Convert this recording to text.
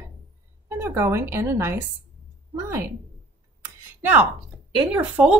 And they're going in a nice line. Now, in your folder,